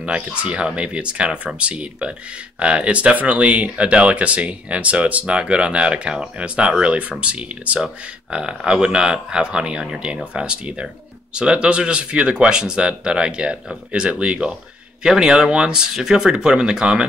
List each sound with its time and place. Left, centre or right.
0.0 s speech: right; by 10.2 s centre
10.3 s speech: centre